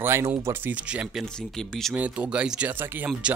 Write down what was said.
Rhino versus champion Singh के बीच में। तो गाइस जैसा कि हम